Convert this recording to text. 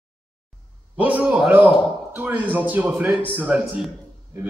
Bonjour, alors, tous les anti-reflets se valent-ils? Eh bien,